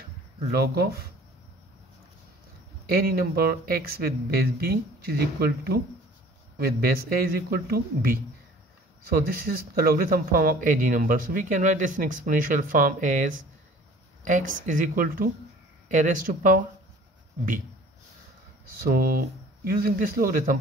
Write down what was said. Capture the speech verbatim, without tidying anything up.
Log of any number x with base b, which is equal to with base a is equal to b. So this is the logarithm form of any number. So we can write this in exponential form as x is equal to a raised to power b. So using this logarithm